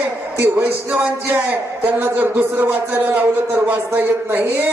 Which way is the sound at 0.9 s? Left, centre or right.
Right.